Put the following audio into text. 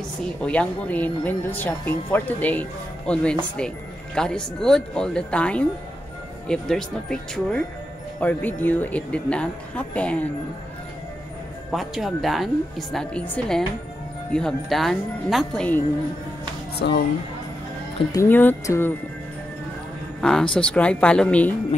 See Uyanguren window shopping for today on Wednesday. God is good all the time. If there's no picture or video, it did not happen. What you have done is not excellent. You have done nothing. So continue to subscribe, follow me.